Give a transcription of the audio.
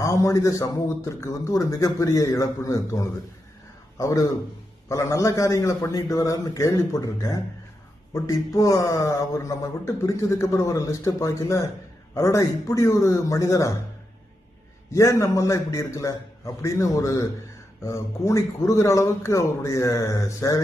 மாமனித சமூகத்திற்கு வந்து ஒரு மிகப்பெரிய இழப்புன்னு தோணுது. அவர் பல நல்ல காரியங்களை பண்ணிட்டு வர்றாருன்னு கேள்விப்பட்டிருக்கேன். பட் இப்போ அவர் நம்ம விட்டு பிரிச்சதுக்கு அப்புறம் வர லிஸ்ட்டை பார்க்கல, அடடா இப்படி ஒரு மனிதரா, ஏன் நம்மெல்லாம் இப்படி இருக்கல அப்படின்னு ஒரு கூனி குறுகிற அளவுக்கு அவருடைய சேவை.